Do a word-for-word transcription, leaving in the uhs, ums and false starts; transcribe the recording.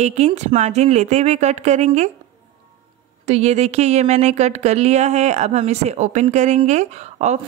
एक inch margin लेते हुए कट करेंगे। तो ये देखिए, ये मैंने कट कर लिया है। अब हम इसे ओपन करेंगे और